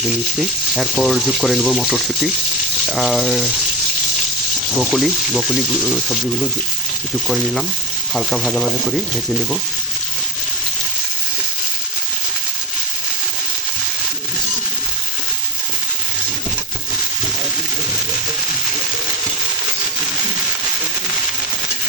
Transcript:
নিচ্ছি। এরপর যোগ করে নেব মটরশুঁটি আর ব্রকলি সবজিগুলো যোগ করে নিলাম। হালকা ভাজা ভাজা করে ভেজে নেব।